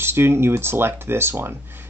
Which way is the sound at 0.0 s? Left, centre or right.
Right.